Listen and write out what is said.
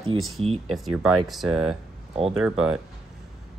Use heat if your bike's older, but